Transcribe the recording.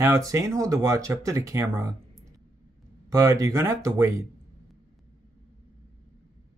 Now it's saying hold the watch up to the camera, but you're gonna have to wait.